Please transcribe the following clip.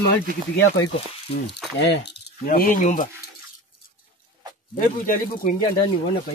Mahali pikipiki yako iko. Eh, ni hii nyumba. Hebu jaribu kuingia ndani uone.